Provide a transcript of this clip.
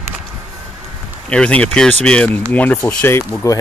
Everything appears to be in wonderful shape. We'll go ahead.